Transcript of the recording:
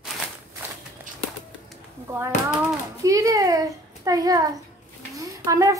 গরম। কি রে তাইহা, আমরা।